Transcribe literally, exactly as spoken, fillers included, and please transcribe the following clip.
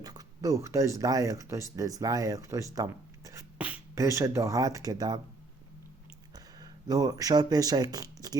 Ну, хтось знає, хтось не знає, хтось там пише догадки, да. Ну, що пише.